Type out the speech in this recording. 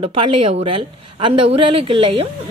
பழைய உரல், அந்த உரலுக்குள்ளேயும்.